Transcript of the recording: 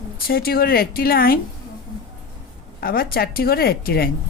6টি ঘরের একটি লাইন, আবার 4টি ঘরের একটি লাইন।